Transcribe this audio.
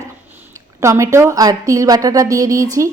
Tomato আর তিল বাটাটা দিয়ে দিয়েছি।